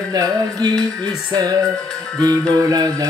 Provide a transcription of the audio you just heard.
渚にもら。